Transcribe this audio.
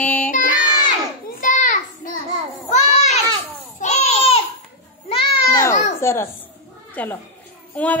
3, 10, 5, 1, 9. સરસ. ચલો, હું હવે.